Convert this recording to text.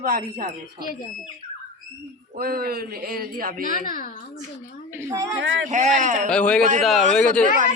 বাড়ি যাবে সব। কে যাবে? ওই যাবে। না না, আমাদের না। হ্যাঁ। এই হয়ে গেছে তার, হয়ে গেছে।